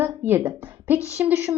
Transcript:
7. Peki şimdi şu